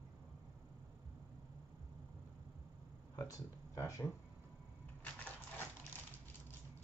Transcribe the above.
Hudson Fasching.